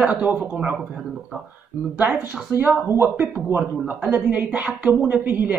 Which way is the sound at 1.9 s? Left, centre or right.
Right.